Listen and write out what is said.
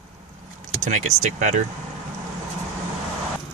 to make it stick better.